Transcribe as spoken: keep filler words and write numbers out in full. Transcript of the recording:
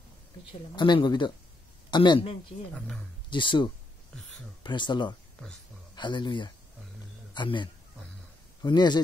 Amen kobi to. Amen. Jisu. Praise the Lord. Hallelujah. Amen. শুনি আছে।